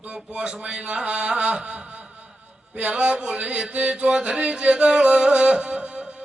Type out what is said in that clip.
તો પોષ મહિના પેલા બોલી તે ચૌધરી જેદળ.